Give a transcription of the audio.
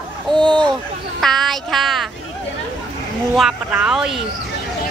អូ ตายค่ะ ងាប់ហើយ។